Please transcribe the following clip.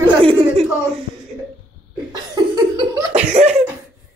Así de todo.